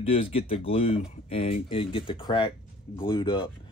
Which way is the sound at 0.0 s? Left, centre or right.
Left.